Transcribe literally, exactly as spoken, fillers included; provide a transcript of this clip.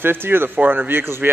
fifty or the four hundred vehicles we